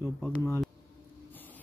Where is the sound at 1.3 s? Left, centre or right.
Centre.